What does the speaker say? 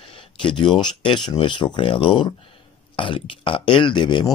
Que Dios es nuestro Creador, a Él debemos.